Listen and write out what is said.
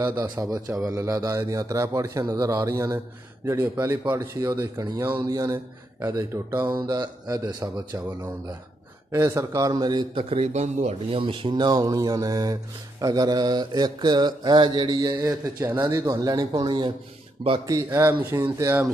علیحدہ، ثابت چاول علیحدہ۔ ایہدیاں ترے پارٹیشن نظر آ رہیاں نیں۔ جیہڑی اوہ پہلی پارٹیشن، اوہدے چ کنیاں آؤندیاں نیں، ایہدے چ ٹوٹا آؤندا، ایہدے ثابت چاول آؤندا۔ ایہہ سرکار میری تقریباً تہاڈیاں مشیناں آؤنیاں نیں۔ اگر اک ایہہ جیہڑی اے، ایہہ تے چائنا دی تہانوں لینی پونی اے، باقی ایہہ مشین تے ایہہ۔